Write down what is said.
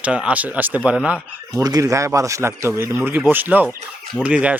আসতে পারে না। মুরগির গায়ে বাতাস লাগতে হবে। মুরগি বসলেও মুরগির গায়ে।